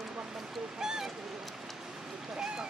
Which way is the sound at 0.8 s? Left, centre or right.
Centre.